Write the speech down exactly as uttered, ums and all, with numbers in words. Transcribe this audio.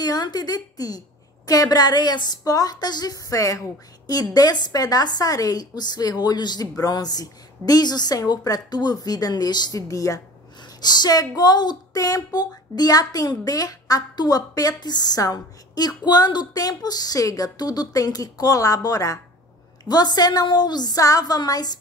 Diante de ti quebrarei as portas de ferro e despedaçarei os ferrolhos de bronze, diz o Senhor para a tua vida neste dia. Chegou o tempo de atender a tua petição, e quando o tempo chega, tudo tem que colaborar. Você não ousava mais